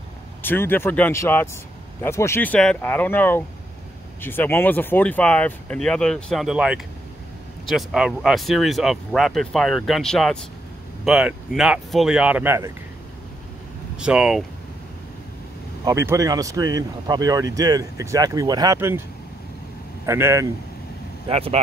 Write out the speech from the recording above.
Two different gunshots. That's what she said. I don't know. She said one was a 45 and the other sounded like just a series of rapid fire gunshots, but not fully automatic. So I'll be putting on the screen, I probably already did, exactly what happened. And then that's about